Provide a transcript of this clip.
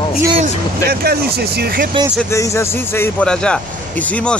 Y él, y acá dice, si el GPS te dice así, seguí por allá. Hicimos.